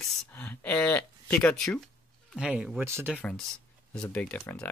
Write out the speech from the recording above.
Pikachu. Hey, what's the difference? There's a big difference,